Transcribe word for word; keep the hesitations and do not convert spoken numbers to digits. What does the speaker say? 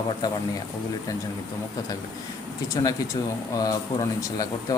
খাবার টাবার নিয়ে, ওগুলি টেনশন কিন্তু মুক্ত থাকবে। কিছু না কিছু পূরণ ইনশাল্লাহ করতে।